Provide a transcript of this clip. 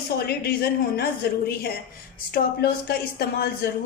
Solid reason होना ज़रूरी है। स्टॉप लॉस का इस्तेमाल ज़रूर।